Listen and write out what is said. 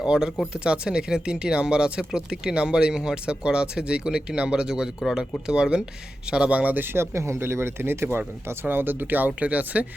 Order করতে চাচ্ছেন, এখানে তিনটি নাম্বার আছে, প্রত্যেকটি নাম্বার এই হোয়াটসঅ্যাপ করা আছে, যে কোনো একটি নাম্বারে যোগাযোগ করে অর্ডার করতে পারবেন। সারা বাংলাদেশে আপনি হোম ডেলিভারিতে নিতে পারবেন। তাছাড়া আমাদের দুটি আউটলেট আছে।